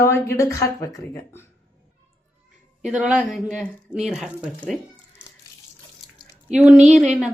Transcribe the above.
ಅವಾಗ ಗಿಡಕ್ಕೆ ಹಾಕ್ಬೇಕ್ರಿ. ಈಗ ಇದ್ರೊಳಗೆ ಹಿಂಗೆ ನೀರು ಹಾಕ್ಬೇಕ್ರಿ. ಇವು ನೀರು.